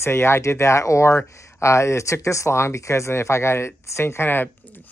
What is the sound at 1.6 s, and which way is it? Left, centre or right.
Speech, left.